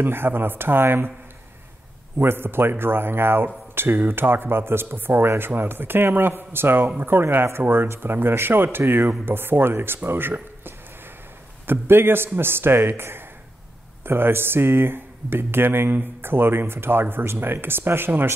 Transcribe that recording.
Didn't have enough time with the plate drying out to talk about this before we actually went out to the camera, so I'm recording it afterwards, but I'm going to show it to you before the exposure. The biggest mistake that I see beginning collodion photographers make, especially when they're